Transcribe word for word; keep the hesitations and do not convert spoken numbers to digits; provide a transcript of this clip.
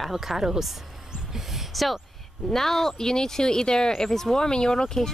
Avocados. So now you need to either, if it's warm in your location,